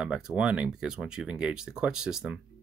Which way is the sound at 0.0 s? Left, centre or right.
Centre.